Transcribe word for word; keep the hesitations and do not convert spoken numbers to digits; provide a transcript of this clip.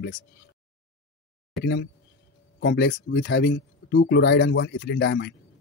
Platinum complex with having two chloride and one ethylene diamine.